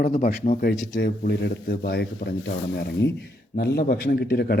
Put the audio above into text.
അവിടെ നിന്ന് ഭക്ഷണമൊക്കെ കഴിച്ചിട്ട് പുള്ളിയുടെ അടുത്ത് ബായൊക്കെ പറഞ്ഞിട്ട് അവിടെ നിന്ന് ഇറങ്ങി. നല്ല ഭക്ഷണം കിട്ടിയൊരു കട.